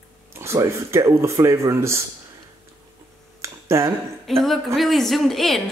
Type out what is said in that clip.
So get all the flavor in this. And you look really zoomed in.